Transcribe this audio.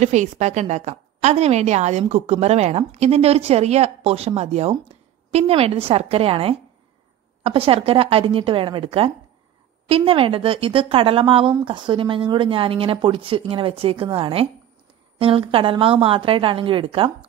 ഒരു face pack ഉണ്ടാക്കാം. അതിനുവേണ്ടി ആദ്യം കുക്കുമ്പർ വേണം. ഇതിന്റെ ഒരു ചെറിയ പോർഷൻ മതിയാവും. പിന്നെ വേണ്ടത് ശർക്കരയാണേ. അപ്പോൾ ശർക്കര അരിഞ്ഞിട്ട് വേണം എടുക്കാൻ. പിന്നെ വേണ്ടത് ഇത് കടലമാവും കസ്തൂരി മഞ്ഞളും കൂടെ ഞാനിങ്ങനെ പൊടിച്ച് ഇങ്ങനെ വെച്ചേക്കുന്നതാണേ. നിങ്ങൾക്ക് കടലമാവ് മാത്രമായിട്ടാണെങ്കിലും എടുക്കാം.